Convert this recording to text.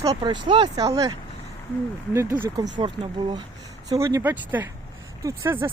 Пройшлася, але не дуже комфортно було. Сьогодні, бачите, тут все.